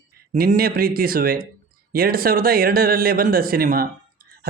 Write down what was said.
ನಿನ್ನೆ ಪ್ರೀತಿಸುವೆ 2002ರಲ್ಲೇ ಬಂದ ಸಿನಿಮಾ.